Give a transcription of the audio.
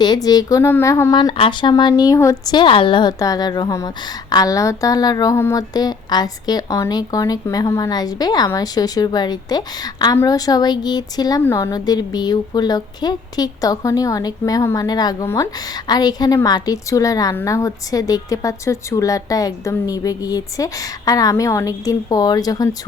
যে কোনো মেহমান আসা মানেই হচ্ছে আল্লাহ তাআলার রহমত। আল্লাহ তাআলার রহমতে আজকে অনেক অনেক মেহমান আসবে আমার শ্বশুর বাড়িতে। আমরাও সবাই গিয়েছিলাম ননদের বিয়ে উপলক্ষে, ঠিক তখনই অনেক মেহমানের আগমন। আর এখানে মাটির চুলা রান্না হচ্ছে, দেখতে পাচ্ছ চুলাটা একদম নিভে গিয়েছে। আর আমি অনেক দিন পর যখন